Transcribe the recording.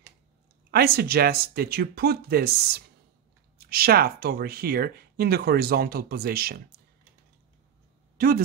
I suggest that you put this shaft over here in the horizontal position. Do the